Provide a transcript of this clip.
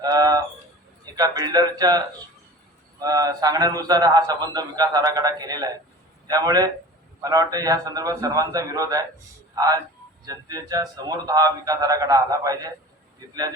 एका बिल्डरच्या सांगण्यानुसार हा संबंध विकास आराखडा केलेला आहे. त्यामुळे मला वाटतं या संदर्भात सर्वांचा विरोध आहे. आज जनतेच्या समोर हा विकास आराखडा आला पाहिजे. तिथल्या.